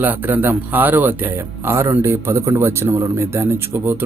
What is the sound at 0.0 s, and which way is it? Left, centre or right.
Speech, right.